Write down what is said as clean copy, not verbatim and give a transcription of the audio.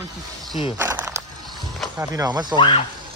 ที่ ถ้าพี่น้องมาส่ง